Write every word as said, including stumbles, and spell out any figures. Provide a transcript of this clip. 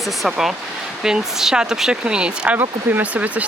Ze sobą, więc trzeba to przekminić. Albo kupimy sobie coś.